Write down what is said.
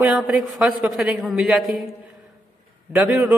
यहाँ पर एक फर्स्ट वेबसाइट देखने को मिल जाती है।